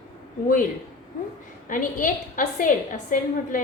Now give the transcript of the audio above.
will. आणि येत असेल, असेल म्हटलं.